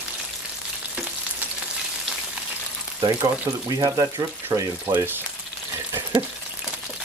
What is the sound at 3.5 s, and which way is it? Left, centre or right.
Speech, right.